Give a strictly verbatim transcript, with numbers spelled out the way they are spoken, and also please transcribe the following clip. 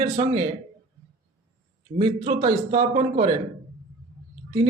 সঙ্গে মিত্রতা স্থাপন করেন। তিনি।